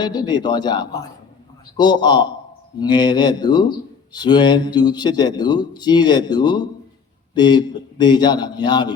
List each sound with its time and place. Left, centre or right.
0.0 s speech: centre